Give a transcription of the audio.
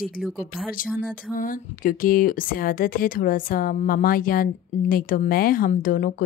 डिगलू को बाहर जाना था क्योंकि उसे आदत है थोड़ा सा, ममा या नहीं तो मैं, हम दोनों को।